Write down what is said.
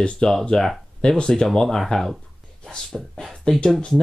Doctor. They obviously don't want our help. Yes, but they don't know.